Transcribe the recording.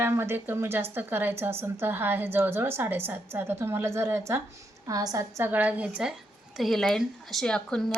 गळ्यामध्ये कमी जास्त करायचं असेल तर हा आहे जवळजवळ 7.5चा. आता तुम्हाला जर याचा 7चा गळा घ्यायचा आहे तर ही लाईन अशी आखून घ्या.